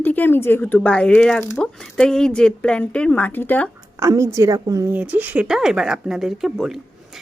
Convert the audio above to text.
আমি যেহেতু বাইরে রাখবো, তাই এই জেড প্ল্যান্টের মাটিটা আমি যেরকম নিয়েছি সেটা এবার আপনাদেরকে বলি।